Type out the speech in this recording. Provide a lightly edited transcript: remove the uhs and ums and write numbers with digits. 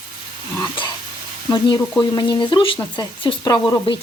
От. Ну, однією рукою мені незручно цю справу робити.